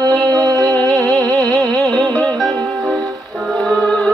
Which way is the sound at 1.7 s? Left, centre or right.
Centre.